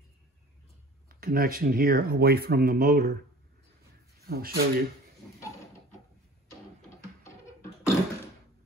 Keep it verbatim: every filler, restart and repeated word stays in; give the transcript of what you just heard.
Connection here away from the motor. I'll show you.